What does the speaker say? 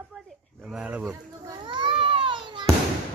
இந்த மேலே போகுது.